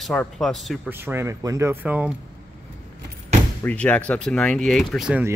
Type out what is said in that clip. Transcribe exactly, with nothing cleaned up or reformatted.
S R Plus Super Ceramic Window Film rejects up to ninety-eight percent of the